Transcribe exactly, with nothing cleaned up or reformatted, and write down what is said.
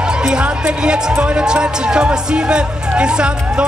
Die hatten jetzt neunundzwanzig Komma sieben, gesamt.